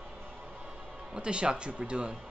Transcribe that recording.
What the Shock Trooper doing?